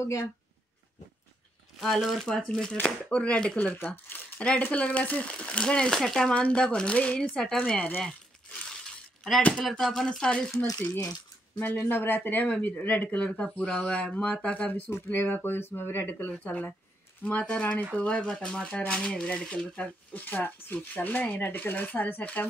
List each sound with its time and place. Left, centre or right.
0.0 s speech: left
1.8 s speech: centre
3.7 s speech: left
4.4 s speech: left; by 7.8 s centre
9.7 s speech: centre
10.7 s speech: left
11.6 s speech: left
15.0 s speech: left